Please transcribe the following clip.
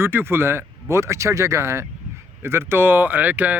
Beautiful है, बहुत अच्छा जगह है। इधर तो एक है।